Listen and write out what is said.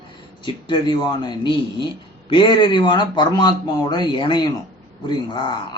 சிற்றறிவான நீ பேரறிவான பரமாத்மாவோட இணையணும். புரியுங்களா?